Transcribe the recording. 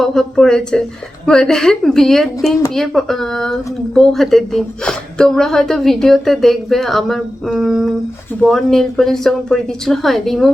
অভাব পড়েছে, মানে বিয়ের দিন, বিয়ের বউ ভাতের দিন তোমরা হয়তো ভিডিওতে দেখবে আমার বর নেল পলিশ যখন পরিয়ে দিচ্ছিল, হ্যাঁ রিমুভ।